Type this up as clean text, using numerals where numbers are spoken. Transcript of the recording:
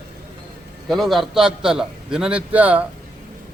ಕೆಲವ್ರಿಗೆ ಅರ್ಥ ಆಗ್ತಾ ಇಲ್ಲ. ದಿನನಿತ್ಯ.